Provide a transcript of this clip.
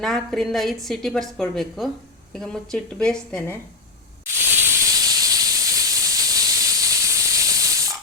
4ರಿಂದ 5 ಸೀಟಿ ಬರ್ಸ್ಕೊಳ್ಬೇಕು. ಈಗ ಮುಚ್ಚಿಟ್ಟು ಬೇಯಿಸ್ತೇನೆ.